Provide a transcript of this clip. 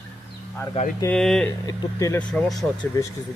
আর গাড়িতে একটু তেলের সমস্যা হচ্ছে বেশ কিছু।